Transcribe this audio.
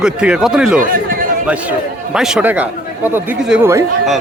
থেকে কত নিল? 2200 টাকা। কত 2 কেজি হইব ভাই?